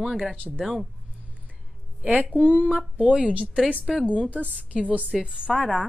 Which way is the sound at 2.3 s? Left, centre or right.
Right.